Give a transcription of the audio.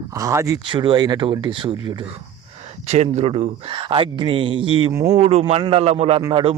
ఆదిత్యుడు అయినటువంటి సూర్యుడు, చంద్రుడు, అగ్ని ఈ మూడు మండలముల నడుమ.